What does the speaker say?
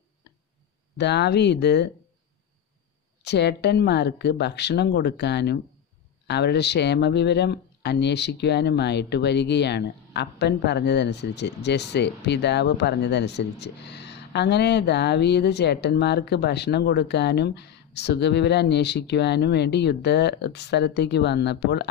ദാവീദ് ചേട്ടന്മാർക്ക് ഭക്ഷണം കൊടുക്കാനും അവരുടെ ക്ഷേമവിവരം അന്വേഷിക്കുവാനുമായിട്ട് വരികയാണ്, അപ്പൻ പറഞ്ഞതനുസരിച്ച്, ജെസ്സെ പിതാവ് പറഞ്ഞതനുസരിച്ച്. അങ്ങനെ ദാവീദ് ചേട്ടന്മാർക്ക് ഭക്ഷണം കൊടുക്കാനും സുഖവിവരം അന്വേഷിക്കുവാനും വേണ്ടി യുദ്ധ സ്ഥലത്തേക്ക് വന്നപ്പോൾ.